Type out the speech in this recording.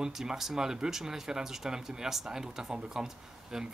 Und die maximale Bildschirmhelligkeit einzustellen, damit ihr den ersten Eindruck davon bekommt,